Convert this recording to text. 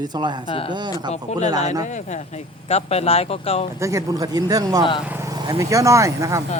250เด้อนะครับ ขอบคุณหลายๆเด้อค่ะ ให้กลับไปหลายก็เก่า เรื่องเฮ็ดบุญกฐินเรื่องมอบ ค่ะ ให้แม่เขียวน้อยนะครับ ค่ะ